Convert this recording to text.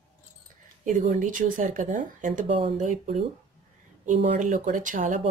ఇదిగోండి చూసారు కదా ఎంత బాగుందో. ఇప్పుడు ఈ మోడల్లో కూడా చాలా.